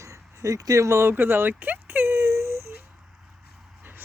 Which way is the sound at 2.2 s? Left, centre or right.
Right.